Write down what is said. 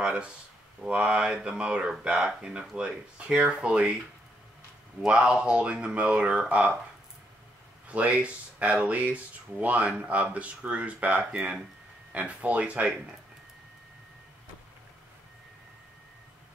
Try to slide the motor back into place. Carefully, while holding the motor up, place at least one of the screws back in and fully tighten it.